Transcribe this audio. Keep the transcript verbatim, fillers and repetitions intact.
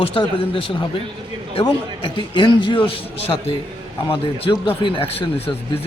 Poster presentation হবে এবং একটি এনজিওর সাথে আমাদের Geography in Action Research.